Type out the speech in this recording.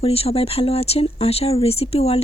করি সবাই ভালো আছেন। আশার রেসিপি ওয়ার্ল্ড।